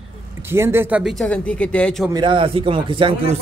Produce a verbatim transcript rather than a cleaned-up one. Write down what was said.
¿Quién de estas bichas sentís que te ha hecho miradas así como que se han cruzado?